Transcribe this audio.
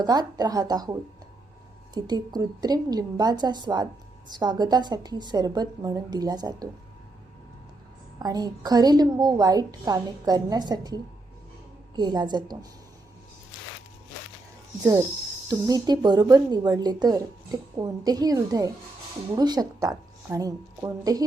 जगात राहत आहोत तिथे कृत्रिम लिंबाचा स्वाद स्वागतासाठी सरबत म्हणून दिला जातो आणि खरे लिंबू वाईट कामे करण्यासाठी केला जातो. जर तुम्ही ते बरोबर निवडले तर ते कोणतेही हृदय उघडू शकतात आणि कोणतेही.